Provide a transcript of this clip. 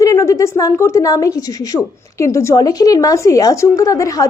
নদীতে স্নান করতে নামে কিছু শিশু, কিন্তু জলে খেলির মাঝে আচমকা তাদের হাত।